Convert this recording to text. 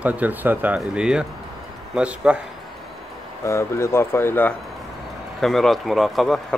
جلسات عائلية، مسبح، بالإضافة إلى كاميرات مراقبة.